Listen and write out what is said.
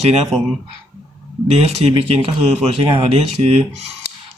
นะครับผม DHT begin ก็คือเปิดใช้งานของ DHT.